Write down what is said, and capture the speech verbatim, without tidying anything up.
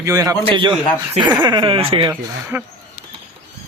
ยูครับเชฟยู ครับ ซื้อครับ ซื้อ